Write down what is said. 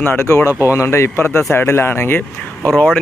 നടുക്ക് കൂടെ പോകുന്നുണ്ട്. ഇപ്പുറത്തെ സൈഡിലാണെങ്കിൽ റോഡിന്.